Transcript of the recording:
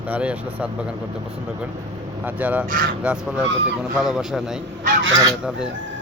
তারাই আসলে ছাদ বাগান করতে পছন্দ করেন। আর যারা গাছপালার প্রতি কোনো ভালোবাসা নাই, তাহলে তাদের।